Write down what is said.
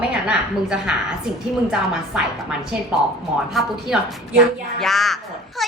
ไม่งั้นอ่ะ มึงจะหาสิ่งที่มึงจะเอามาใส่กับมัน เช่นปลอกหมอนผ้าปูที่นอน ยาก ยาก เฮ้